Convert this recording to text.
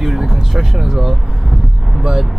Due to the construction as well. But